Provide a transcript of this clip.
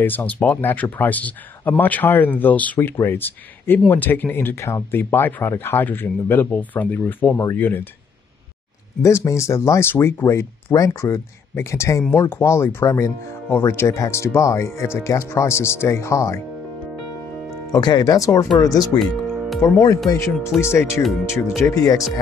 Based on spot natural prices are much higher than those sweet grades, even when taking into account the byproduct hydrogen available from the reformer unit. This means that light sweet grade Brent crude may contain more quality premium over JEPX Dubai if the gas prices stay high. Okay, that's all for this week. For more information, please stay tuned to the JPX.